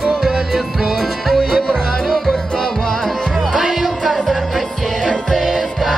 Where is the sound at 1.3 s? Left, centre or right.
Centre.